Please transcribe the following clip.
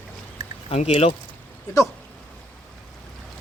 Ang kilo. Ito.